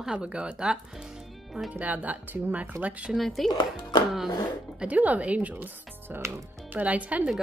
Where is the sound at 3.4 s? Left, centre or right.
Centre.